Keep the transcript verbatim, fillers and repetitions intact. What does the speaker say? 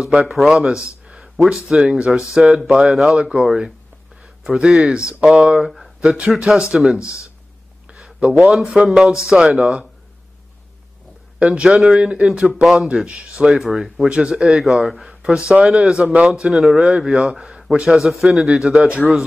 By promise, which things are said by an allegory. For these are the two testaments, the one from Mount Sinai, engendering into bondage, slavery, which is Agar. For Sinai is a mountain in Arabia, which has affinity to that Jerusalem.